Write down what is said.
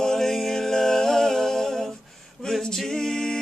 Falling in love with Jesus.